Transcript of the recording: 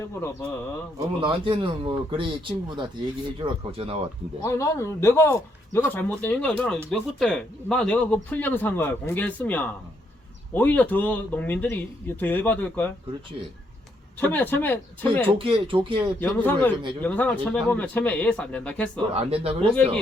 뭐. 어머, 나한테는 뭐 그래 친구분한테 얘기해 주라 하고 전화 왔던데. 아니 나는 내가 잘못된 거 아니잖아. 내가 그때 내가 그 풀 영상을 공개했으면 오히려 더 농민들이 더 열받을 걸. 그렇지. 처음에 좋게 좋게 영상을 처음에 보면 처음에 AS 안 된다 했어. 안 된다 그랬어. 고객이.